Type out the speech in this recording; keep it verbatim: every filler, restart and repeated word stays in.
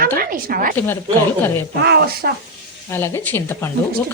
మిరపకాయలు, కరివేపాకు, అలాగే చింతపండు. ఒక.